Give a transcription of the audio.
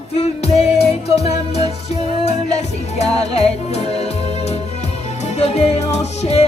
Fumer comme un monsieur la cigarette, de déhancher.